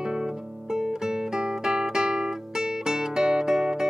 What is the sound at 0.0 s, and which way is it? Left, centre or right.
Music, centre.